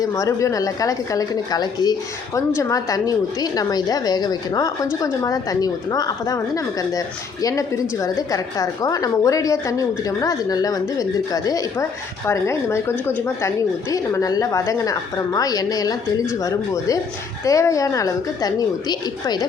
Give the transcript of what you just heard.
மறுபடியும் நல்லா கலக்கு கலக்குன்னு கலக்கி கொஞ்சமாக தண்ணி ஊற்றி நம்ம இதை வேக வைக்கணும். கொஞ்சம் கொஞ்சமாக தான் தண்ணி ஊற்றணும். அப்போ தான் வந்து நமக்கு அந்த எண்ணெய் பிரிஞ்சு வர்றது கரெக்டாக இருக்கும். நம்ம ஒரேடியாக தண்ணி ஊற்றிட்டோம்னா அது நல்லா வந்து வெந்திருக்காது. இப்போ பாருங்கள், இந்த மாதிரி கொஞ்சம் கொஞ்சமாக தண்ணி ஊற்றி நம்ம நல்லா வதங்கின அப்புறமா எண்ணெயெல்லாம் தெளிஞ்சு வரும்போது தேவையான அளவுக்கு தண்ணி ஊற்றி இப்போ இதை